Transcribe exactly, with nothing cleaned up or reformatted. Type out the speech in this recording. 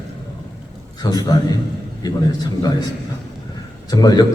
선수단이 이번에 참가했습니다. 정말 역.